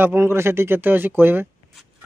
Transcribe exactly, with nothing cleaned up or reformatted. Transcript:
ଆପଣଙ୍କର ସେଠି କେତେ ଅଛି କହିବେ।